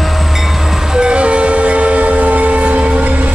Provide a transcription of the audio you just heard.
(no speech)